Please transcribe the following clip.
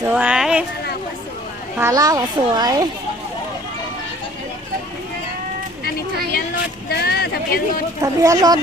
สวย ผ้าลาวก็สวย อันนี้ทะเบียนรถเด้อ ทะเบียนรถ ทะเบียนรถ